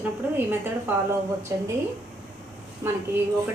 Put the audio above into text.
ఈ method follow అవ్వచ్చండి. మనకి ఒక